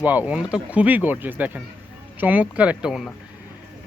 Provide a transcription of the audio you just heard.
Wow, ওড়না তো খুবই গর্জিয়াস, দেখেন চমৎকার একটা ওড়না।